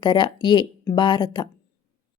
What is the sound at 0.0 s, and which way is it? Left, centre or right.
Speech, centre.